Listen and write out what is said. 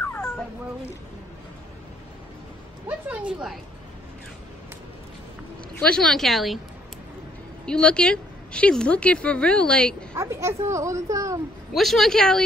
Like, where we? Which one you like? Which one, Callie? You looking? She looking for real. Like, I be asking her all the time. Which one, Callie?